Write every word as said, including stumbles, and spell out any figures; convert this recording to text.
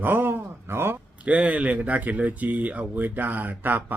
လောနော်ကဲလေကဒါခေလေကြီးအဝေဒတာ။